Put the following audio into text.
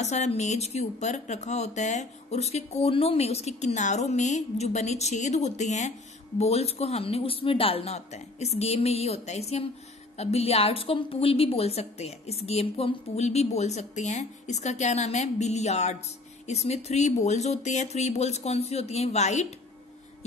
सारा मेज के ऊपर रखा होता है और उसके कोनों में, उसके किनारों में जो बने छेद होते हैं, बॉल्स को हमने उसमें डालना होता है। इस गेम में ये होता है। इसे हम बिलियर्ड्स को हम पूल भी बोल सकते हैं। इस गेम को हम पूल भी बोल सकते हैं। इसका क्या नाम है? बिलियर्ड्स। इसमें 3 बॉल्स होते हैं। 3 बॉल्स कौन सी होती हैं? वाइट,